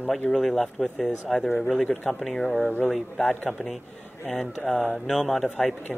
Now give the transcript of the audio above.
What you're really left with is either a really good company or a really bad company, and no amount of hype can